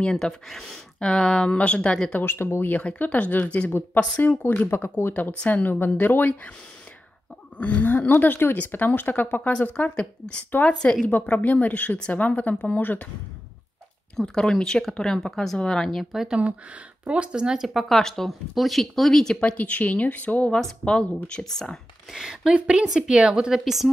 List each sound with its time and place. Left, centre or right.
0.0 s speech: centre
2.1 s speech: left
2.8 s speech: centre
7.5 s speech: centre
14.1 s speech: centre
17.0 s speech: centre
19.4 s speech: centre
22.1 s a woman's voice: centre